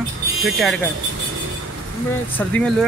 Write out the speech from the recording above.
फिर टाइट कर। सर्दी में लोहे।